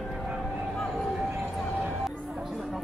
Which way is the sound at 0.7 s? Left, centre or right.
Centre.